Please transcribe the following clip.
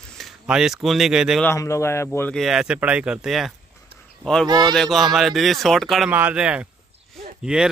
आज स्कूल नहीं गए, देख लो हम लोग आए बोल के ऐसे पढ़ाई करते हैं। और वो देखो हमारे दीदी शॉर्टकट मार रहे हैं। ये।